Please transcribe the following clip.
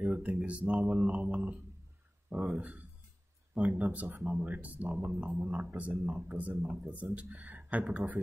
Everything is normal, normal. No, in terms of normal, it's normal, normal, not present, not present, not present. Hypertrophy.